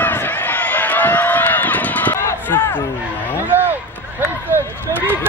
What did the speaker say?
15 all.